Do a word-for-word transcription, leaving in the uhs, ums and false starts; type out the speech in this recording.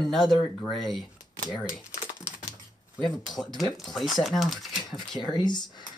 Another gray Gary. We have a pl- do we have a playset now of Gary's?